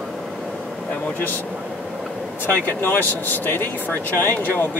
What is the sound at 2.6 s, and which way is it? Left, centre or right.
Speech, left.